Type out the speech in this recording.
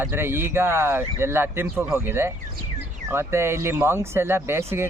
ಆದರೆ ಈಗ ಎಲ್ಲ ಥಿಂಪುಗೆ ಹೋಗಿದೆ. ಮತ್ತು ಇಲ್ಲಿ ಮಾಂಕ್ಸ್ ಎಲ್ಲ ಬೇಸಿಗೆ.